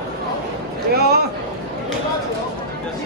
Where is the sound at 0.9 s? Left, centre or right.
Right.